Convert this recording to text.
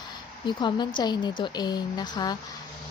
มีความมั่นใจในตัวเองนะคะ